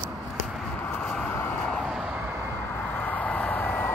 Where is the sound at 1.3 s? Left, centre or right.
Left.